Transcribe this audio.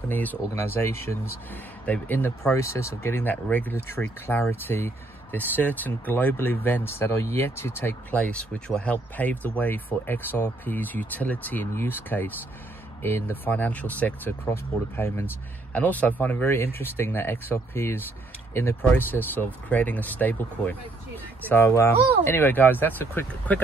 Companies, organizations. They're in the process of getting that regulatory clarity. There's certain global events that are yet to take place which will help pave the way for XRP's utility and use case in the financial sector, cross-border payments. And also I find it very interesting that XRP is in the process of creating a stablecoin. So anyway, guys, that's a quick